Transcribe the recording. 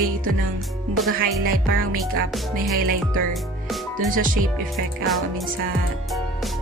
Ito ng, kumbaga highlight, parang makeup, may highlighter dun sa shape effect, I mean sa